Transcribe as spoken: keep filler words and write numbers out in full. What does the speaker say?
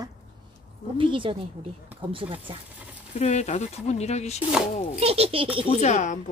뽑히기 전에 우리 검수 받자. 그래, 나도 두 번 일하기 싫어. 보자, 한번.